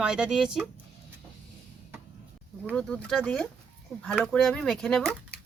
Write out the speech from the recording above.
ময়দা দিয়েছি। গুঁড়ো দুধটা দিয়ে খুব ভালো করে আমি মেখে নেব।